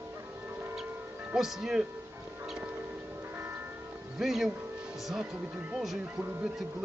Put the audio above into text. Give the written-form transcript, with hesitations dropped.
Ось є вияв заповіді Божої полюбити ближнього.